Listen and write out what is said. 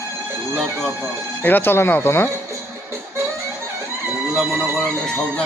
ওগুলা তো অত এটা চলে না অত না? ওগুলা মনে করেন যে সব।